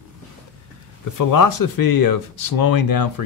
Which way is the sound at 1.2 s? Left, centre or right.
Left.